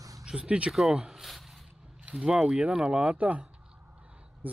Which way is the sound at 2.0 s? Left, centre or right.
Centre.